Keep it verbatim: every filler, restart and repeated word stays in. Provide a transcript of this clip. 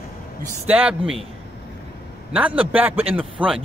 You stabbed me. Not in the back, but in the front.